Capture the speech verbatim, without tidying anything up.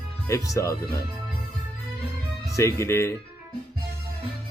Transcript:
Hepsi adına sevgili.